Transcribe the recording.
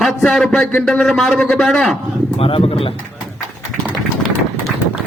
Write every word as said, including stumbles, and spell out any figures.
ಹತ್ತು ಸಾವಿರ ರೂಪಾಯಿ ಕ್ವಿಂಟಲ್ ಮಾರಬೇಕು ಬೇಡ? ಮಾರಬೇಕ್ರಲ್ಲ.